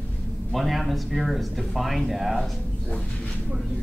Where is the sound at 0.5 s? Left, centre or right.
Centre.